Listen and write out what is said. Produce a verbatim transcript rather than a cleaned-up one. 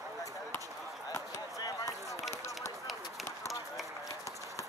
Sam, by yourself, by yourself, by yourself.